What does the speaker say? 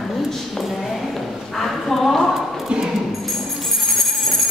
Nič iné ako.